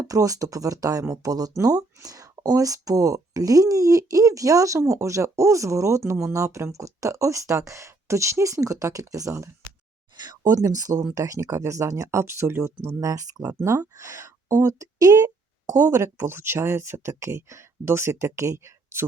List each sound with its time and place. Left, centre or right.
0.0 s speech: right
10.2 s speech: right
13.7 s speech: right
15.9 s speech: right